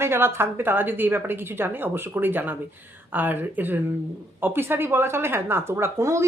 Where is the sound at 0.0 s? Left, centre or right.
Right.